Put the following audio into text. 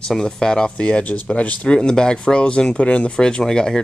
some of the fat off the edges. But I just threw it in the bag frozen, put it in the fridge when I got here.